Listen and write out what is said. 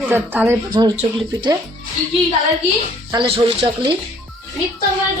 তালের সরু চকলি পিঠে। কি কি তালের কি? তাহলে সরু চকলি। মিথ্যা।